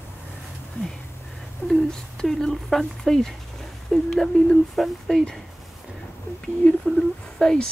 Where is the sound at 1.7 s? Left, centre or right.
Centre.